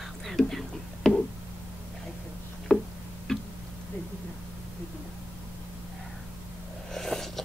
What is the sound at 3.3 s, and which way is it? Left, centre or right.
Tick-tock, centre.